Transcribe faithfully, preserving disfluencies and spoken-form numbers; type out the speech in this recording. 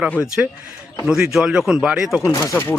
হয়েছে। নদীর জল যখন বাড়ে তখন ভাসাপুল।